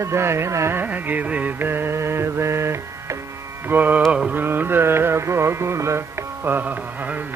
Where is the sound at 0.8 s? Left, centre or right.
Right.